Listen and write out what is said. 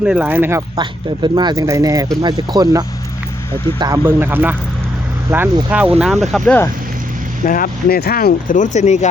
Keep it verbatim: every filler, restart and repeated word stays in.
หลายๆนะครับไปไปเพิ่นมาจังใดแน่เพิ่นมาจะคนเนาะ ไปติดตามเบิ่งนะครับเนาะ ร้านอู่ข้าวอู่น้ำนะครับเด้อ นะครับ ในทางถนนเส้นนี้ก็